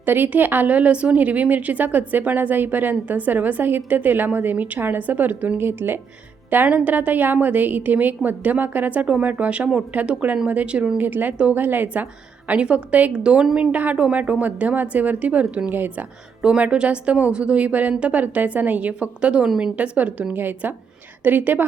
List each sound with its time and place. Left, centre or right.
0.0 s a woman's voice: right
12.5 s a woman's voice: centre
16.4 s a woman's voice: centre